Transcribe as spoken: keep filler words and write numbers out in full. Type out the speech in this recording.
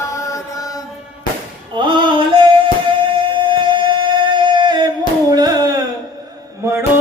आले मूळ म्हणून.